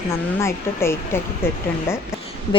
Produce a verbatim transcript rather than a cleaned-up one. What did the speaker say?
നന്നായിട്ട് ടൈറ്റാക്കി കെട്ടുന്നുണ്ട്.